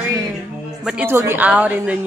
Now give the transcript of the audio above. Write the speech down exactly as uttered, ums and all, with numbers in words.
But it will be out in the